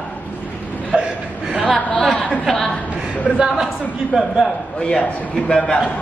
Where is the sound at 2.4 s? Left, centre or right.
Centre.